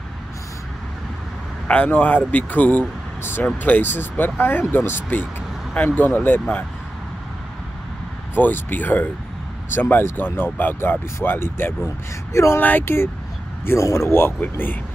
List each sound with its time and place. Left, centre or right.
1.9 s speech: left
3.8 s speech: left
8.4 s speech: left
12.6 s speech: left